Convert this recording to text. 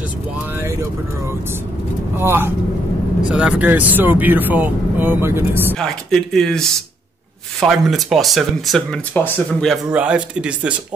Just wide open roads. Oh, South Africa is so beautiful. Oh my goodness. Pack, it is 5 minutes past 7, 7 minutes past 7. We have arrived. It is this